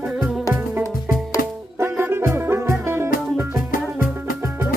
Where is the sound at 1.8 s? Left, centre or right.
Right.